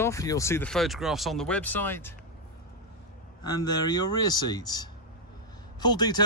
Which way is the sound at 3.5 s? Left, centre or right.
Centre.